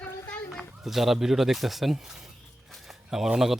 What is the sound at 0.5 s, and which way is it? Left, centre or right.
Speech, centre.